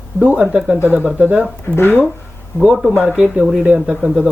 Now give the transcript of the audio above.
Do ಅಂತಕ್ಕಂಥದ್ದು ಬರ್ತದೆ. "Do you go to market every day?" ಅಂತಕ್ಕಂಥದ್ದು.